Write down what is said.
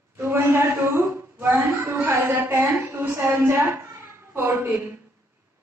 2 1 जा 2 1, 2 5 जा 10, 2 7 जा 14।